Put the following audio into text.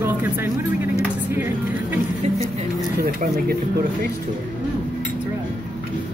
Both kept saying, when are we going to get to see her? So they finally get to put a face to her. That's right.